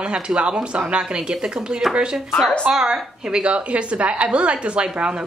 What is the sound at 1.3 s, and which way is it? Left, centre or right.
A woman's voice, centre.